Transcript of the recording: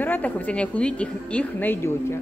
Эмиратах, обязательно их увидите, их найдете.